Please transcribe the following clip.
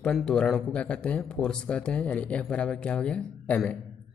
उत्पन्न त्वरण को क्या कहते हैं, फोर्स कहते हैं, यानी F बराबर क्या हो गया, ma।